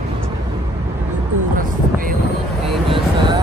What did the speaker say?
Ang oras ngayon ay nasa